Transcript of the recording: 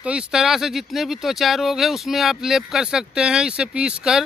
तो इस तरह से जितने भी त्वचा रोग है उसमें आप लेप कर सकते हैं इसे पीस कर।